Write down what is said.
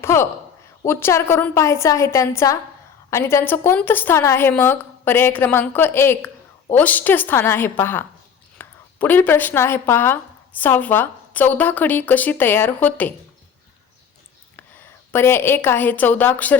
फ. उच्चार करून पाहायचा आहे त्यांचा आणि त्यांचं कोणतं स्थान आहे मग? पर्याय क्रमांक 1 ओष्ठ्य स्थान आहे पहा. पुढील प्रश्न आहे पहा सहावा, 14 खडी कशी तयार होते? पर्याय 1 आहे 14 अक्षर.